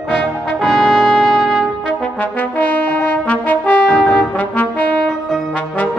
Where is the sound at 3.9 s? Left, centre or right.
Centre.